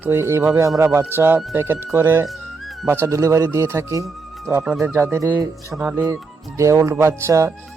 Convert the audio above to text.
তো এইভাবে আমরা বাচ্চা প্যাকেট করে বাচ্চা ডেলিভারি দিয়ে থাকি। তো আপনাদের যাদেরই সোনালি ডে ওল্ড বাচ্চা।